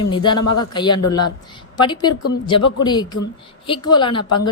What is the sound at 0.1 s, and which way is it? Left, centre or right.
Speech, centre.